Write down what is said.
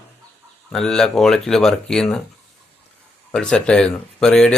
നല്ല ക്വാളിറ്റിയിൽ വർക്ക് ചെയ്യുന്ന ഒരു സെറ്റായിരുന്നു. ഇപ്പോൾ റേഡിയോ.